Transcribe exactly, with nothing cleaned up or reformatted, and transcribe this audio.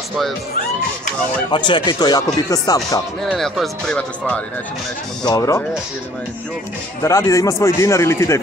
To je za, za ovaj... Pa čekaj, to je jako bitna stavka. Ne, ne, ne, to je za privatne stvari, nećemo, nećemo to Dobro. Ili na YouTube. Da radi, da ima svoj dinar ili ti da je.